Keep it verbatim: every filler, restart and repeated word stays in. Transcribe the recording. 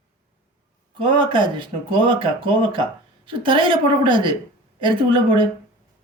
கோவக்காய் ஜிஷ்ணு, கோவக்காய் கோவக்காய். ஸோ தரையில் போடக்கூடாது, எடுத்து உள்ளே போடு.